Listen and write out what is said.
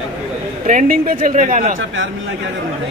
Trending पे चल रहा है गाना। अच्छा प्यार मिलना क्या करना?